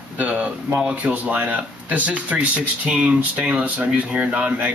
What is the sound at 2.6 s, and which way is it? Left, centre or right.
Speech, centre.